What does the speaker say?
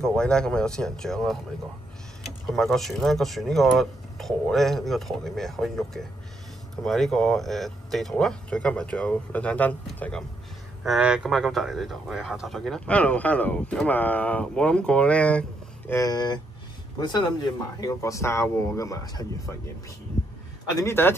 個位咧，咁啊有仙人掌啦，同埋呢個，同埋個船咧，個船呢個舵咧，呢個舵定咩可以喐嘅，同埋呢個地圖啦，再加埋仲有兩盞燈，就係咁。咁啊，今集嚟呢度，我哋下集再見啦。Hello，Hello，咁啊冇諗過咧，本身諗住買嗰個沙窩噶嘛，7月份嘅片，啊點知第一。